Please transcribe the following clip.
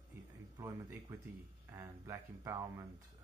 Employment equity and black empowerment.